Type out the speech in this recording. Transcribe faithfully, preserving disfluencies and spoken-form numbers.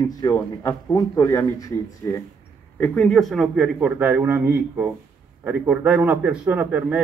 Appunto le amicizie. E quindi io sono qui a ricordare un amico, a ricordare una persona per me.